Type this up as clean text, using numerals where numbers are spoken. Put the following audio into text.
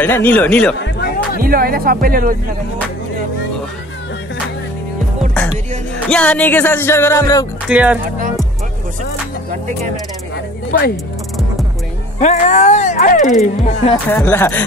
हैन निलो निलो निलो हैन सबैले रोजिसक्यो। यहाँ निकेशा सिस्टरको राम्रो क्लियर। ल।